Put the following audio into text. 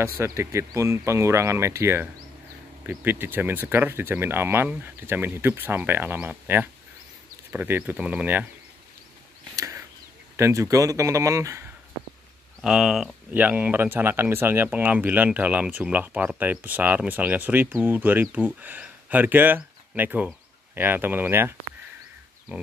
Sedikit pun pengurangan media. Bibit dijamin segar, dijamin aman, dijamin hidup sampai alamat ya. Seperti itu teman-teman ya. Dan juga untuk teman-teman yang merencanakan misalnya pengambilan dalam jumlah partai besar, misalnya 1000, 2000, harga nego ya teman-teman ya.